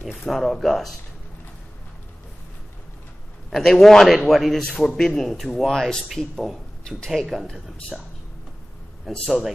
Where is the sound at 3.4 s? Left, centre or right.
Centre.